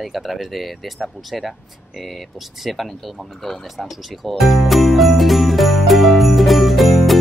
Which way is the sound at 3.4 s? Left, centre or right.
Centre.